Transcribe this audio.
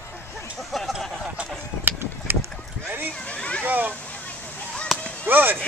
Ready? Here we go. Good.